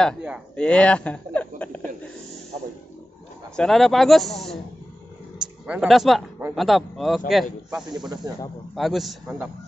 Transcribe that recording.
Iya. Sana ada Pak Agus. Pedas, Pak. Mantap. Oke. Pas ini pedasnya. Pak Agus. Mantap.